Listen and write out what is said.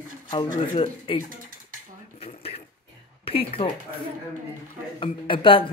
Oh, there's a peacock, a back.